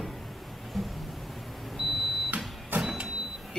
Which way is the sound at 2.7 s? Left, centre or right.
Right.